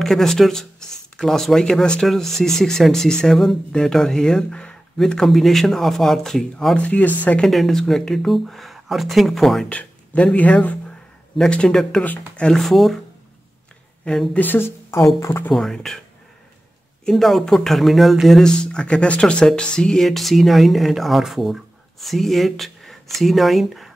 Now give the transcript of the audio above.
Capacitors, class Y capacitors C6 and C7 that are here with combination of R3. R3 is second end is connected to earthing point. Then we have next inductor L4, and this is output point. In the output terminal there is a capacitor set C8, C9 and R4. C8, C9,